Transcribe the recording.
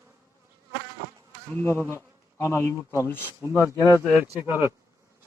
Bunlara da ana yumurtlamış. Bunlar genelde erkek arı.